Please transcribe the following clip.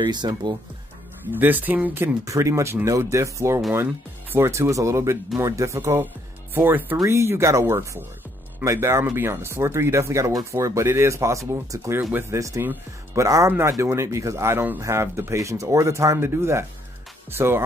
Very simple. This team can pretty much no diff floor 1. Floor 2 is a little bit more difficult. Floor 3, you gotta work for it. Like, I'm gonna be honest. Floor 3, you definitely gotta work for it, but it is possible to clear it with this team. But I'm not doing it because I don't have the patience or the time to do that. So